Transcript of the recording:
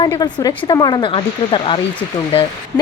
പ്ലാന്റുകൾ സുരക്ഷിതമാണെന്ന് അധികൃതർ അറിയിച്ചിട്ടുണ്ട്.